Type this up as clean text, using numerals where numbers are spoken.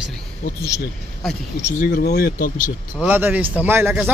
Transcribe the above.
33lik. Ayting. 320 17 67. Lada Vesta. Mayli aka.